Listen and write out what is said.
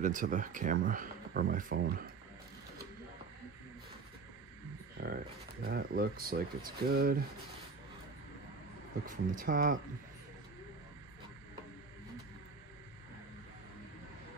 Into the camera or my phone. All right, that looks like it's good. Look from the top.